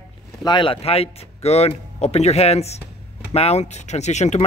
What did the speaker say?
Lila, tight, good. Open your hands. Mount, transition to mount.